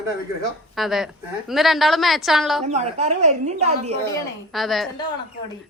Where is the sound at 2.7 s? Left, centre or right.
Right.